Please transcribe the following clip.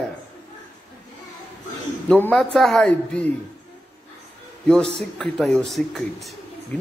No matter how e be, your secret na your secret. You.